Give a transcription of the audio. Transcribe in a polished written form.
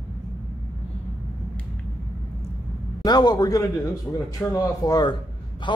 Now what we're going to do is we're going to turn off our power.